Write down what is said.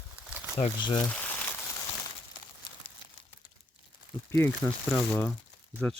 Także no piękna sprawa.